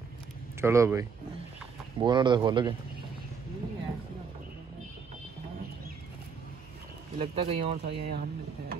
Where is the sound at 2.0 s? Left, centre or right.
Centre.